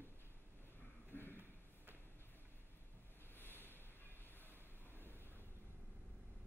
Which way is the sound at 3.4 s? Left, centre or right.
Left.